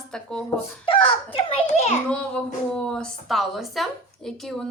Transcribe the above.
Такого нового сталося, які у